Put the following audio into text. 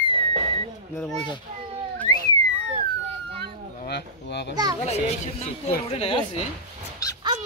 বাবা, ও আবার। এইসব নাম তো আর ওঠে নাই আছে।